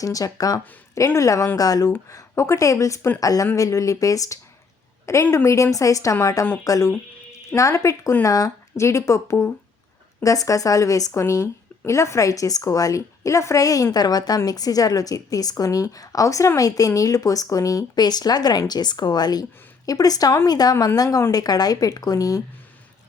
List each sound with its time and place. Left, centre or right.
0.0 s a woman's voice: left
2.0 s a woman's voice: left